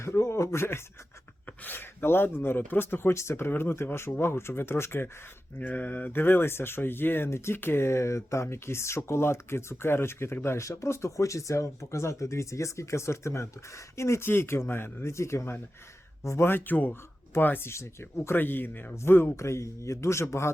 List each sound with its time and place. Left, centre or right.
0.0 s speech: left
5.5 s speech: left